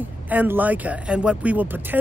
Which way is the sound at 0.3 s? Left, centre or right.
Centre.